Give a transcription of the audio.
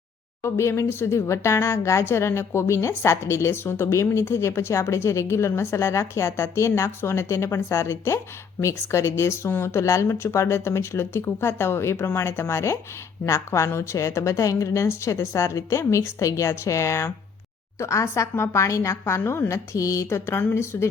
તો 2 મિનિટ સુધી વટાણા, ગાજર અને કોબીને સાતડી લેશું. તો 2 મિનિટ થઈ જાય પછી આપણે જે રેગ્યુલર મસાલા રાખ્યા હતા તે નાખશું અને તેને પણ સારી રીતે મિક્સ કરી દેશું. તો લાલ મરચું પાવડર તમે જેટલું તીખું ખાતા હો એ પ્રમાણે તમારે નાખવાનું છે. તો બધા ઇન્ગ્રીડિયન્ટ્સ છે તે સારી રીતે મિક્સ થઈ ગયા છે. તો આ શાકમાં પાણી નાખવાનું નથી. તો 3 મિનિટ સુધી.